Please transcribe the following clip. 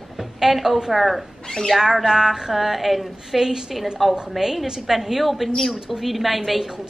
En over verjaardagen en feesten in het algemeen. Dus ik ben heel benieuwd of jullie mij een beetje goed